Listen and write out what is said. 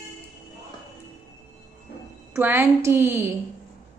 20.